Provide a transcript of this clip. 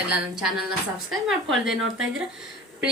ಎಲ್ಲ ನನ್ನ ಚಾನಲ್ನ ಸಬ್ಸ್ಕ್ರೈಬ್ ಮಾಡ್ಕೊಳ್ದೆ ನೋಡ್ತಾ ಇದ್ದೀರಾ.